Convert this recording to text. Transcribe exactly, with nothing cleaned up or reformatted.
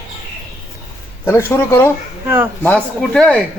তাহলে শুরু করো। হ্যাঁ। মাছ কুটে।